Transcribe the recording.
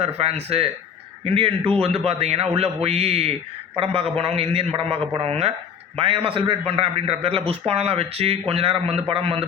Fans Indian 2 வந்து பார்த்தீங்கன்னா உள்ளே போய் படம் பார்க்க போனவங்க, இந்தியன் படம் பார்க்க போனவங்க பயங்கரமாக செலிப்ரேட் பண்ணுறேன் அப்படின்ற பேரில் புஷ்பானெல்லாம் வச்சு கொஞ்ச நேரம் வந்து படம் வந்து.